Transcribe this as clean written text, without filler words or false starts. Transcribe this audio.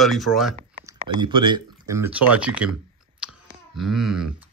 Curly fry, and you put it in the Thai chicken. Mmm.